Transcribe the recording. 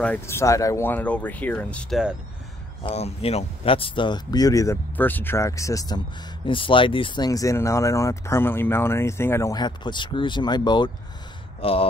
I decide I want it over here instead. You know, that's the beauty of the Versatrax system. You can slide these things in and out. I don't have to permanently mount anything. I don't have to put screws in my boat.